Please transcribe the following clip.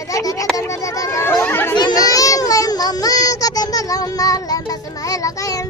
Simaele mama katembela malembe simaela.